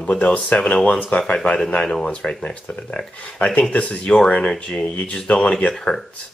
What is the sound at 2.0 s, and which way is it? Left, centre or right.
Speech, left.